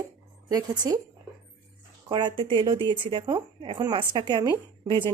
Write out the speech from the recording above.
রেখেছি, কড়াতে তেলও দিয়েছি। দেখো এখন মাছটাকে আমি ভেজে।